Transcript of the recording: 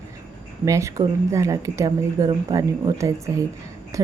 Mash करून झाला की त्यामध्ये गरम पाणी ओतायचं आहे.